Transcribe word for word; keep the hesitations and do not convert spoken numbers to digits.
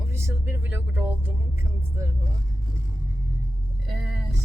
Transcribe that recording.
Official bir vlogger olduğumun kanıtıdır bu. Ee,